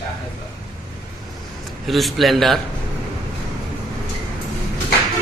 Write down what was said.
Hero Splendor.